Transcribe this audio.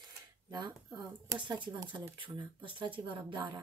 Da? Păstrați-vă înțelepciunea, păstrați-vă răbdarea.